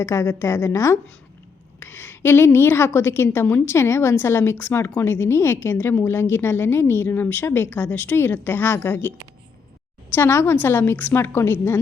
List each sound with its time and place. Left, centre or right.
0.0 s a woman's voice: left
10.2 s a woman's voice: left